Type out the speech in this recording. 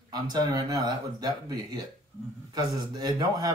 I'm telling you right now, that would be a hit because it don't have.